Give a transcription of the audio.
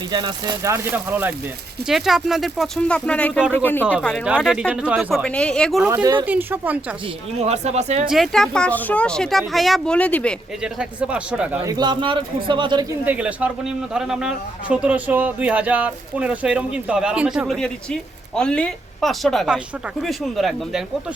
Design আছে, যার যেটা ভালো লাগবে। যেটা আপনাদের পছন্দ আপনারা এখান থেকে দ্রুত order করতে হবে, নিতে পারেন। অর্ডারটা যার যে design choice হয়। দ্রুত করবেন। এগুলো কিন্তু 350। জি, ইমো হোয়াটসঅ্যাপ আছে। যেটা খুবই দ্রুত order করতে হবে। 500 সেটা ভাইয়া বলে দিবে। এই যেটা থাকতেছে 500 টাকা। এগুলো আপনার খুচরা বাজারে কিনতে গেলে সর্বনিম্ন ধরেন আপনার 1700, 2000, 1500 এরকম কিনতে হবে। আর আমরা সেগুলো কিনতে হবে। দিয়ে দিচ্ছি অনলি 500 টাকা। 500 টাকা। খুবই সুন্দর একদম, দেখেন কত।